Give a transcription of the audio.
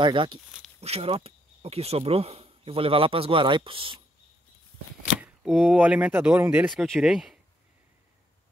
Largar aqui o xarope, o que sobrou, eu vou levar lá para as Guaraipos. O alimentador, um deles que eu tirei,